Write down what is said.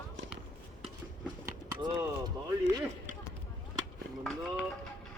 멀리. 한 번 더.